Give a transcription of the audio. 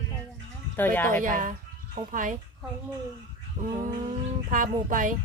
ต่อ ไปต่อยา ของไผ ของหมู่ พาหมู่ไป